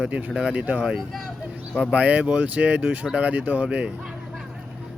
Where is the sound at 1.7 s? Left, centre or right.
Right.